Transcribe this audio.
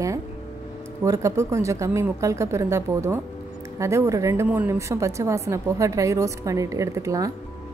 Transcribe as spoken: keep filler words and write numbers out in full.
ஒரு கப்பு கொஞ்சம் கம்மி, முக்கால் கப் இருந்தால் போதும். அதை ஒரு ரெண்டு மூணு நிமிஷம் பச்சை வாசனை போக ட்ரை ரோஸ்ட் பண்ணிட்டு எடுத்துக்கலாம்.